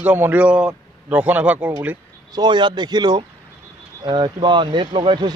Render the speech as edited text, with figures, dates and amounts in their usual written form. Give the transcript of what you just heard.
মন্দিৰত দৰ্শন এভাগ কৰোঁ বুলি। চ' ইয়াত দেখিলোঁ কিবা নেট লগাই থৈছে।